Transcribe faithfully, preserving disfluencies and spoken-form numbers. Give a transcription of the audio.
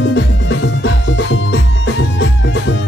(no speech)